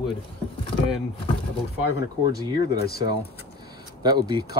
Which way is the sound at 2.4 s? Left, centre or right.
Centre.